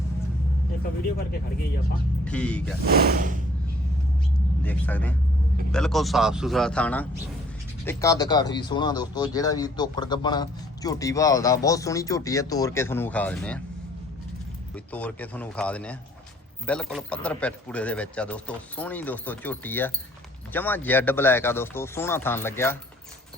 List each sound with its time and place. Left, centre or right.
2.2 s speech: centre
2.8 s speech: right
4.6 s speech: centre
14.9 s speech: centre